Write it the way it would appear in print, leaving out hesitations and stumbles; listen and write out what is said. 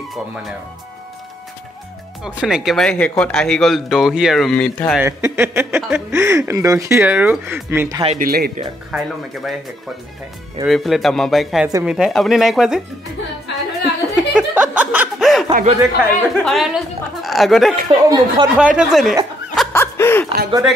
ক'ম মানে আৰু। চাওকচোন, একেবাৰে শেষত আহি গ'ল দহি আৰু মিঠাই। দহি আৰু মিঠাই দিলে, এতিয়া খাই ল'ম একেবাৰে শেষত মিঠাই। আৰু এইফালে তামাবাই খাই আছে মিঠাই। আপুনি নাই খোৱা যে? আগতে খাই, আগতে মুখত ভৰাই থৈছে নি আগতে?